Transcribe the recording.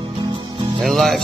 And life.